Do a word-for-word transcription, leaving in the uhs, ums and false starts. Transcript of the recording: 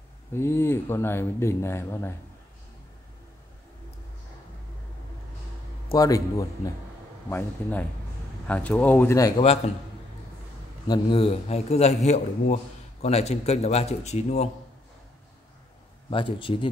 Ý, con này mới đỉnh này bác này. Quá đỉnh luôn này. Máy như thế này, hàng châu Âu thế này các bác ngần ngừ hay cứ ra hiệu để mua. Con này trên kênh là ba triệu chín đúng không? ba triệu chín thì.